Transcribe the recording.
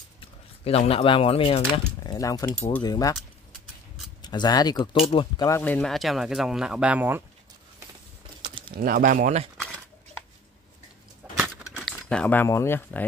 Cái dòng nạo ba món bên em nhá. Đấy, đang phân phối gửi các bác. Giá thì cực tốt luôn. Các bác lên mã cho em là cái dòng nạo ba món. Nạo ba món này. Nạo ba món nhá. Đấy.